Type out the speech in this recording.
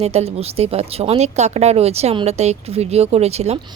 তাহলে বুঝতেই পারছো অনেক কাঁকড়া রয়েছে। আমরা তাই একটু ভিডিও করেছিলাম।